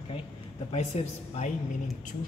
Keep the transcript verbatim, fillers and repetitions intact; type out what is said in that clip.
Okay, the biceps bi meaning two.